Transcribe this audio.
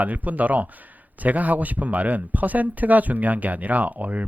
않을 뿐더러 제가 하고 싶은 말은 퍼센트가 중요한 게 아니라.